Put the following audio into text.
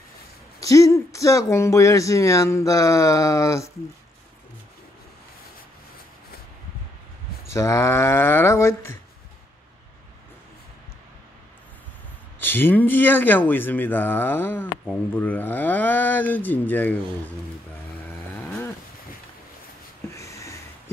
진짜 공부 열심히 한다. 잘하고 있다. 진지하게 하고 있습니다. 공부를 아주 진지하게 하고 있습니다.